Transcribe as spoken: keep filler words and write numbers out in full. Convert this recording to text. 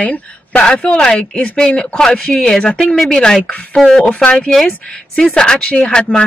But I feel like it's been quite a few years, I think maybe like four or five years since I actually had my